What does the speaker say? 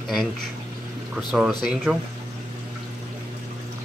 Ange, Chrysaurus Angel.